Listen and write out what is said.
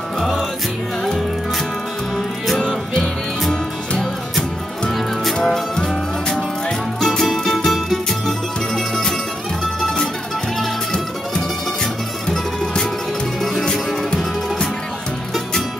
'Cause he heard you're feeling jealous.